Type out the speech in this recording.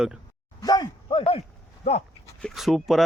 சூப்பராக.